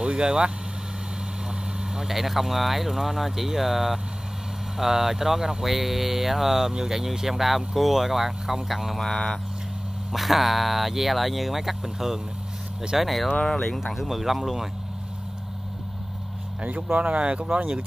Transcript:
Ui ghê quá. Nó chạy nó không ấy luôn, nó chỉ tới đó cái nó quay nó ôm như chạy như xe Honda ôm cua rồi các bạn, không cần mà ve lại như máy cắt bình thường nữa. Rồi xới này nó luyện tầng thứ 15 luôn rồi. Khúc đó như.